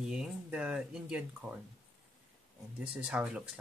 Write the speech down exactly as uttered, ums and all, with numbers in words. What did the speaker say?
Being the Indian corn. And this is how it looks like.